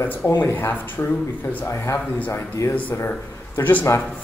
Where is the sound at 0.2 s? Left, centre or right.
Left.